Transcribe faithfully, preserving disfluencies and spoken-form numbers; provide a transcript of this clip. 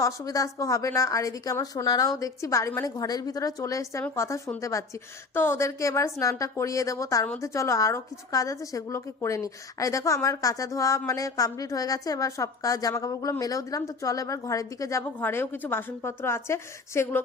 অসুবিধা আজকে হবে না। আর এদিকে আমার সোনারাও দেখছি বাড়ি মানে ঘরের ভিতরে চলে এসেছে, আমি কথা শুনতে পাচ্ছি। তো ওদেরকে এবার স্নানটা করিয়ে দেবো। তার মধ্যে চলো আরও কিছু কাজ আছে, সেগুলোকে করে নিই। আর এই দেখো আমার কাঁচা ধোয়া মানে কমপ্লিট হয়ে গেছে, এবার সব জামা কাপড়গুলো মেলেও দিলাম। তো চলো এবার ঘরের দিকে যাব, ঘরেও কিছু বাসনপত্র আছে সেগুলো।